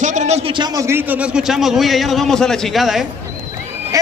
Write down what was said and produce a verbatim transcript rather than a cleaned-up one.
Nosotros no escuchamos gritos, no escuchamos bulla, ya nos vamos a la chingada, ¿eh?